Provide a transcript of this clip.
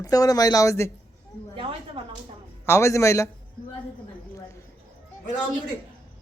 उठ ना म्हणा, माईला आवाज दे. आवाज दे माईला.